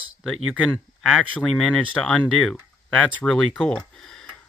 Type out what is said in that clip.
That you can actually manage to undo. That's really cool.